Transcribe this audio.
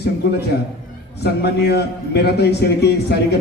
संकुलाच्या सन्माननीय मीराताई शेळके, सारिका.